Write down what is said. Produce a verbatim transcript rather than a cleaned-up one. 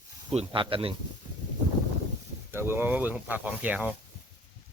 ปุ่นผักกันหนึ่ง เดี๋ยวเบิ่งมาเบิ่งผักของแท้เฮา